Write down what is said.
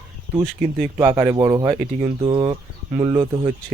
তুষ কিন্তু একটু আকারে বড় হয়। এটি কিন্তু মূলত হচ্ছে।